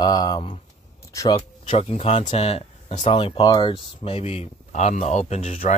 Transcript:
Trucking content, installing parts, maybe out in the open, just driving.